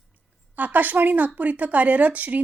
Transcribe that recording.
आकाशवाणी नागपूर इथं कार्यरत श्री.